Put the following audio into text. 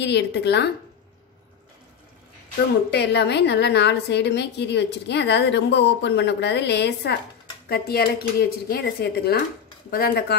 கீறி எடுத்துக்கலாம். இப்போ முட்டை எல்லாமே நல்லா 4 சைடுமே கீறி வச்சுருக்கேன். அதாவது ரொம்ப ஓப்பன் பண்ணக்கூடாது, லேசாக கத்தியால் கீறி வச்சுருக்கேன். இதை சேர்த்துக்கலாம். அப்போ தான் அந்த